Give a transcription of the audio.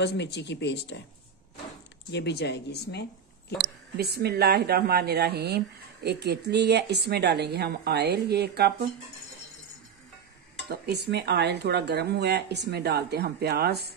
बस मिर्ची की पेस्ट है, ये भी जाएगी इसमें। बिस्मिल्लाहिर्रहमानिर्रहीम। एक केतली है, इसमें डालेंगे हम ऑयल, ये एक कप। तो इसमें ऑयल थोड़ा गर्म हुआ है, इसमें डालते हैं हम प्याज।